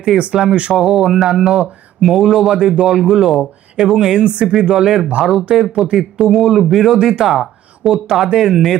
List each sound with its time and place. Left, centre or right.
0.1 s speech: centre
0.5 s speech: right
0.8 s speech: centre
3.8 s speech: centre
4.7 s speech: centre
6.9 s speech: centre
7.9 s speech: centre